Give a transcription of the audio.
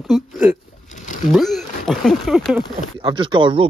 I've just got a rug.